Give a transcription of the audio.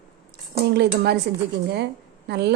நீங்களும் இது மாதிரி செஞ்சுக்கிங்க. நல்லா.